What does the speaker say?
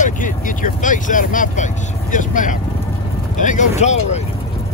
Get your face out of my face. Yes, ma'am. I ain't gonna tolerate it.